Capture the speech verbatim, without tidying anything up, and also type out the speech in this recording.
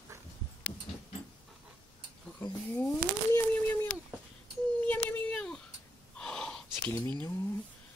Oh, miaou, miaou, miaou, miaou. Miaou, miaou, miaou, miaou. Oh, c'est qu'il est mignon.